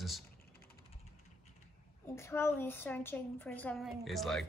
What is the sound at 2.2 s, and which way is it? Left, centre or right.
A woman's voice, centre.